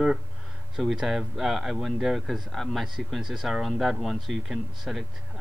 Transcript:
So which I have, I went there because my sequences are on that one. So you can select.